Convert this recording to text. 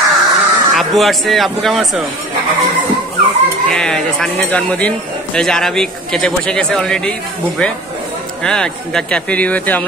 আব্বু আসছে, আব্বু কেমন আছো? হ্যাঁ, এই যে সানিনের জন্মদিন, এই যে আরবিক খেতে বসে গেছে অলরেডি বুফে। হ্যাঁ, the cafe রিওতে আমরা।